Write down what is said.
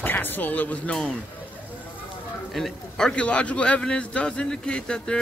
Castle, it was known. And archaeological evidence does indicate that there